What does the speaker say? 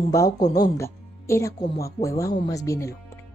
Tumbao con onda, era como agüevao más bien el hombre.